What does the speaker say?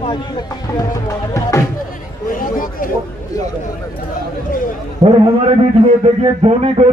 और हमारे बीच में देखिए धोनी को।